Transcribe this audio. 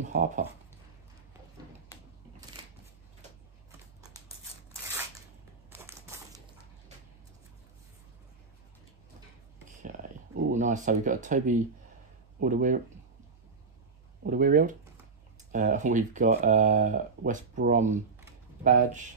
Harper. Okay. Oh, nice. So we've got a Toby Alderweireld. We've got a West Brom badge.